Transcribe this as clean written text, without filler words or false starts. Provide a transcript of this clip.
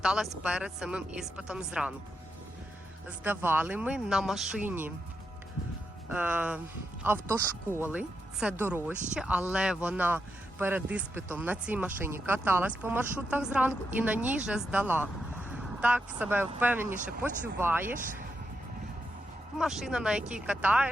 Каталась перед самим іспитом зранку. Здавали ми на машині автошколи. Це дорожче, але вона перед іспитом на цій машині каталась по маршрутах зранку і на ній же здала. Так себе впевненіше почуваєш. Машина, на якій катаєш.